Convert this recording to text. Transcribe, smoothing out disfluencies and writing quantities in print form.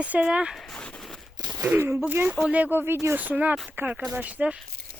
Mesela bugün o Lego videosunu attık arkadaşlar.